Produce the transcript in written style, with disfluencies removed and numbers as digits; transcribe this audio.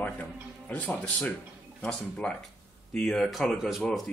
Like them. I just like the suit, nice and black. The colour goes well with